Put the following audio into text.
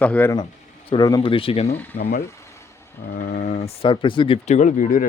സഹകരണം തുടർന്നും പ്രതീക്ഷിക്കുന്നു. നമ്മൾ സർപ്രൈസ് ഗിഫ്റ്റുകൾ വീഡിയോ.